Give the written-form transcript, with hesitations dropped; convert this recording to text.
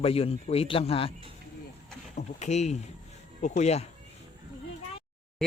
Ba yun? Wait lang ha. Okay. O kuya.